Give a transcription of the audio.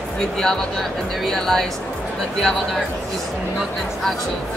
With the avatar, and they realize that the avatar is not an actual.